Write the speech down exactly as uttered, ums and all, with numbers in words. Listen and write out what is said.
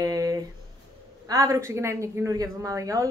Ε, αύριο ξεκινάει μια καινούργια εβδομάδα για όλους.